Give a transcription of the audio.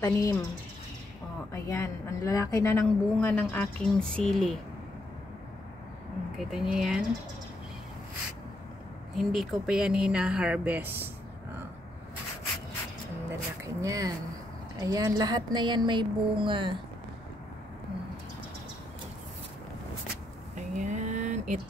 Tanim. Oh, ayan. Ang lalaki na ng bunga ng aking sili. Kita niyo yan? Hindi ko pa yan hina-harvest. Oh. Ang lalaki niyan. Ayan, lahat na yan may bunga. Ayan.